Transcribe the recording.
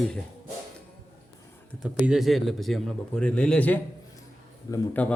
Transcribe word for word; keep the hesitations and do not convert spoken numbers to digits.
છે તો તપી જશે એટલે પછી હમણાં બપોરે લઈ લેશે. એટલે મોટા.